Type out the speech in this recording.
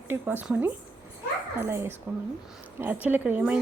కోసమని అలా వేసుకున్నాను. యాక్చువల్లీ ఇక్కడ ఏమైంది.